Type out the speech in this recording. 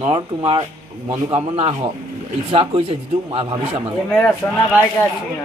তোমাৰ মনোকামনা হওক, ইচ্ছা কৰিছে, যিটো ভাবিছা মানে। ये मेरा सोना भाई का।